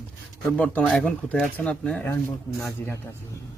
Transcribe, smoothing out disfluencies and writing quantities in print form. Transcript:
তো বর্তমান এখন কোথায় আছেন আপনি? এখন বর্তমান নাজিরহাট আছে।